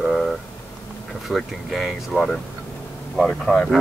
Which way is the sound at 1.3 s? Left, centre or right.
Centre.